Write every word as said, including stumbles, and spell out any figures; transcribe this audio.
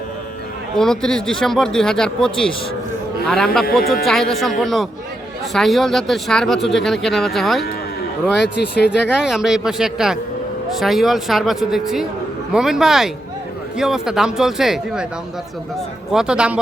উনত্রিশ ডিসেম্বর দুই হাজার পঁচিশ। আর আমরা প্রচুর চাহিদা সম্পন্ন শাহিওয়াল জাতের সার বাছুর যেখানে কেনা বেচা হয় রয়েছি সেই জায়গায়। আমরা এই পাশে একটা শাহিওয়াল সার বাছুর দেখছি। মমিন ভাই, কি অবস্থা, দাম চলছে? জি ভাই, দাম দর চলতেছে। কত দাম?